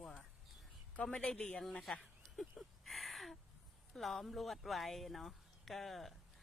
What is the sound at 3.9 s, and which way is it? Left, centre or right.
Speech, centre.